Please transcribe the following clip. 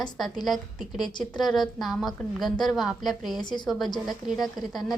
असता तिला तिकडे चित्ररथ नामक गंधर्व आपल्या प्रेयसीसोबत जलक्रीडा करीताना.